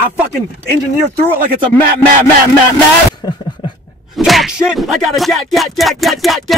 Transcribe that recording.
I fucking engineer through it like it's a map, map, map, map, map. Talk shit, I got a gat, gat, gat, gat, gat, gat.